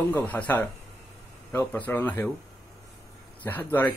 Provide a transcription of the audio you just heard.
ଭାଷାର ପ୍ରଚଳନ ହେଉ, ଯାହାଦ୍ୱାରା।